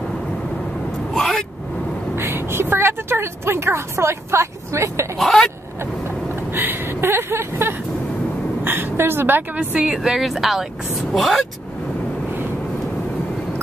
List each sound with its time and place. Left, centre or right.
1.1 s vehicle: centre
2.1 s a sound: right
5.2 s speech: centre
6.5 s vehicle: right
8.6 s a woman's voice: right
10.0 s speech: centre